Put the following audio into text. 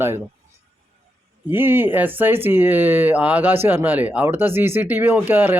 ഈ SI Akash പറഞ്ഞാൽ അവിടുത്തെ CCTV നോക്കിയാൽ അറിയാം.